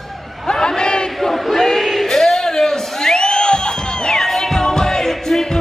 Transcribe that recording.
I'm incomplete. It is, yeah. That ain't no way to treat the